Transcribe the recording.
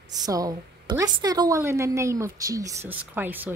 So bless that oil in the name of Jesus Christ, or